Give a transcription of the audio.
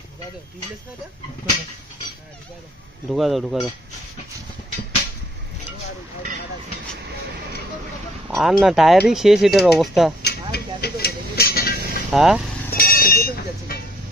ঢুকা দাও, ঢুকা দাও। আর না, টায়ারই শেষ, এটার অবস্থা। হ্যাঁ।